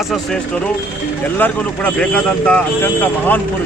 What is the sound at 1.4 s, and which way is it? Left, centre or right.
Speech, centre.